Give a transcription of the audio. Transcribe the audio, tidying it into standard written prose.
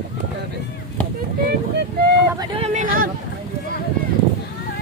Bapak dulu main, Om.